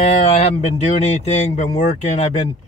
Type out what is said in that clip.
I haven't been doing anything, been working. I've been